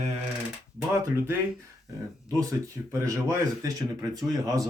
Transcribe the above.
Багато людей досить переживає за те, що не працює газова.